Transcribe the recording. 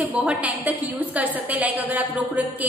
बहुत टाइम तक यूज कर सकते हैं। लाइक अगर आप रुक रुक के